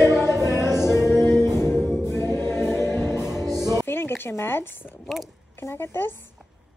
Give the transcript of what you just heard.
If you didn't get your meds, well, can I get this?